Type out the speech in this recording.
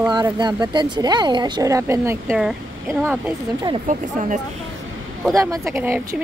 A lot of them. But then today I showed up and like they're in a lot of places. I'm trying to focus on this. Hold on one second. I have too many.